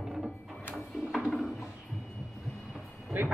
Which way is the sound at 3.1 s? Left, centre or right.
Right.